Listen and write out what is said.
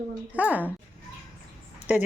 হ্যাঁ।